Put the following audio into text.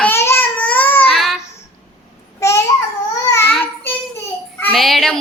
Madam.